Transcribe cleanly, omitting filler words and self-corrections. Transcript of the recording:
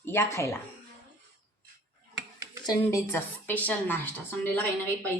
या खायला. संडेचा स्पेशल नाश्ता. संडेला काही ना काही पाहिजे.